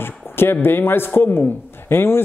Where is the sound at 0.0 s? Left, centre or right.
Left.